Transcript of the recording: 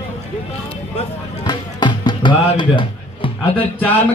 वा बीब्या। आता चार।